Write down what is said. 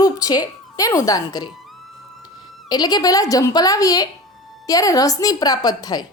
રૂપ છે તેનું દાન કરીએ. એટલે કે પહેલાં જંપલાવીએ ત્યારે રસની પ્રાપ્ત થાય.